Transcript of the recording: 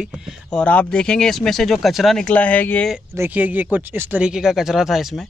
और आप देखेंगे इसमें से जो कचरा निकला है, ये देखिए, ये कुछ इस तरीके का कचरा था इसमें।